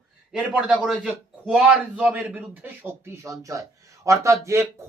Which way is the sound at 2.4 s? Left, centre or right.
Right.